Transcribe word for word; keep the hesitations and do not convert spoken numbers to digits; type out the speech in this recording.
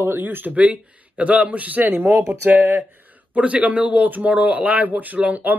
It used to be. I don't have much to say anymore, but uh, Borough take on Millwall tomorrow. Live watch along on.